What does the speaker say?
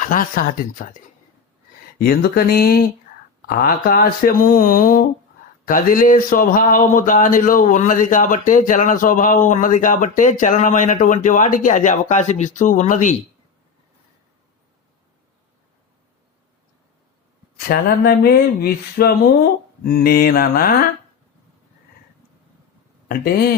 అలా సాటించాలి. ఎందుకని? ఆకాశము కదిలే స్వభావము దానిలో ఉన్నది కాబట్టే, చలన స్వభావం ఉన్నది కాబట్టే చలనమైనటువంటి వాటికి అది అవకాశం ఇస్తూ ఉన్నది. చలనమే విశ్వము నేననా అంటే.